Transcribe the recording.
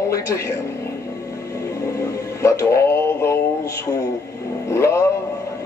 Only to him, but to all those who love.